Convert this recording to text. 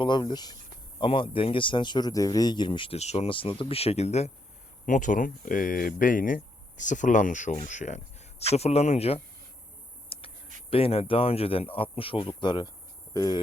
Olabilir. Ama denge sensörü devreye girmiştir. Sonrasında da bir şekilde motorun beyni sıfırlanmış olmuş yani. Sıfırlanınca beyne daha önceden atmış oldukları